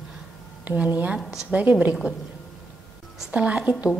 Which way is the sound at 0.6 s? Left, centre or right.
Right.